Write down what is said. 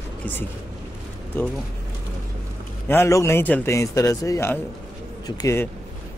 किसी की। तो यहाँ लोग नहीं चलते हैं इस तरह से। यहाँ चूँकि।